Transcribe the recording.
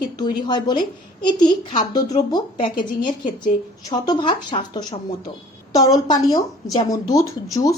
তৈরি হয় বলে এটি খাদ্যদ্রব্য প্যাকেজিংয়ের ক্ষেত্রে শতভাগ স্বাস্থ্যসম্মত। তরল পানীয় যেমন দুধ, জুস।